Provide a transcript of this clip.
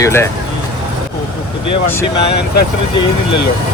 അല്ലേ? പുതിയ വണ്ടി മാനുഫാക്ചർ ചെയ്യുന്നില്ലല്ലോ.